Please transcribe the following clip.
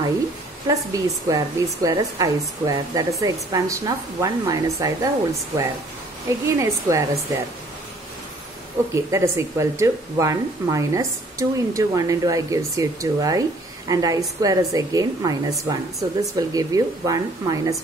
I plus b square. B square is I square. That is the expansion of 1 minus I the whole square. Again a square is there. Okay, that is equal to 1 minus 2 into 1 into I gives you 2i, and I square is again minus 1. So this will give you 1 minus